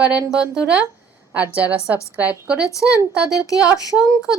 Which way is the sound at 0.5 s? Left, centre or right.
Centre.